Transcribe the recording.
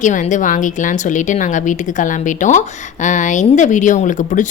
வந்து வாங்கிக்கலாம்னு சொல்லிட்டு நாங்கள் வீட்டுக்கு கிளம்பிட்டோம். இந்த வீடியோ உங்களுக்கு பிடிச்சி.